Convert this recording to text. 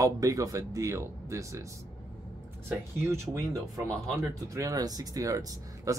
How big of a deal this is. It's a huge window from 100 to 360 hertz. That's